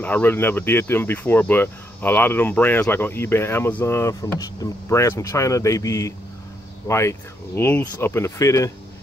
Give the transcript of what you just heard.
I really never did them before, but a lot of them brands, like on eBay and Amazon, from them brands from China, they be like loose up in the fitting.